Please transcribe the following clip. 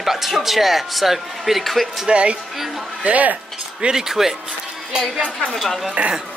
Back to the chair, so really quick today. Yeah, really quick. Yeah, you'll be on camera, by the way.